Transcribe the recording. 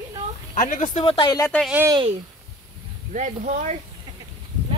Ano gusto mo tayo? Letter A. Red horse.